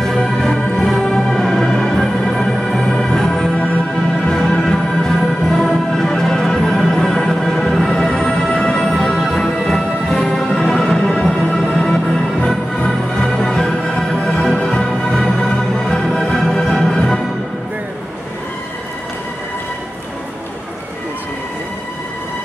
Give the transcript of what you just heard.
Di sini.